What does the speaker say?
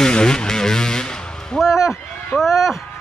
Weh, weh.